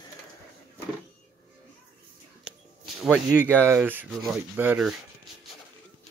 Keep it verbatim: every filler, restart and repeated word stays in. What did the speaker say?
What you guys would like better.